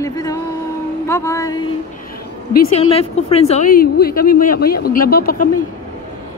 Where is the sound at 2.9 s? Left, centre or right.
Left.